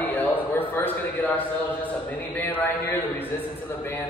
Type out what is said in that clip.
We're first gonna get ourselves just a mini band right here. The resistance of the band.